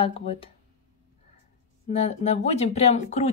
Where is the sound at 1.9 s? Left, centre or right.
Left.